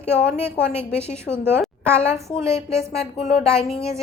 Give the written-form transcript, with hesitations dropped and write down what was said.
অনেক অনেক বেশি সুন্দর। কালারফুল এই প্লেসম্যাটগুলো ডাইনিং এ।